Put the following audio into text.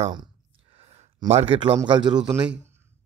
మార్కెట్లో అమ్మకాలు జరుగుతున్నాయి.